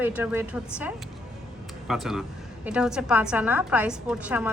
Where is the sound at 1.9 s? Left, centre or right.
Centre.